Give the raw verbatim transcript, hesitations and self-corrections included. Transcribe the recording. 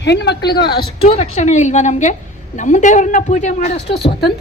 ಹೆಣ್ಮಕ್ಳಿಗೂ ಅಷ್ಟು ರಕ್ಷಣೆ ಇಲ್ವಾ ನಮಗೆ? ನಮ್ಮ ದೇವ್ರನ್ನ ಪೂಜೆ ಮಾಡೋಷ್ಟು ಸ್ವತಂತ್ರ.